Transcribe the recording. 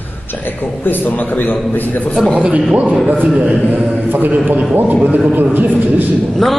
Cioè, ecco, questo non ho capito, Presidente, forse. Ma fatevi i conti, ragazzi miei, fatevi un po' di conti, prendete conto energia, è facilissimo. No.